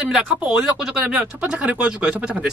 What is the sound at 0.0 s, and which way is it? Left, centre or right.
Speech, centre.